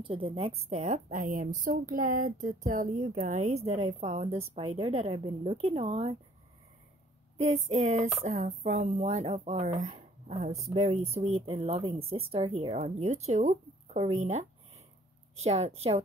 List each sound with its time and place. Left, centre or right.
0.0 s speech: right
7.3 s speech: right
9.8 s a sound: right
10.7 s speech: right
15.4 s speech: right